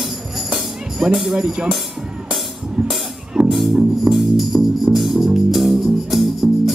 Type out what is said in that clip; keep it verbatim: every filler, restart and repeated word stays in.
Whenever you're ready, John.